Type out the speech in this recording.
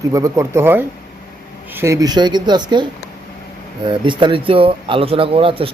কীভাবে করতে হয় সেই বিষয়ে কিন্তু আজকে বিস্তারিত আলোচনা করার চেষ্টা।